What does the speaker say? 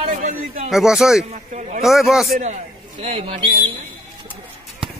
ওই বস, ওই ওই বস।